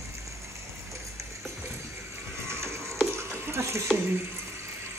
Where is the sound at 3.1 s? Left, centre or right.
Right.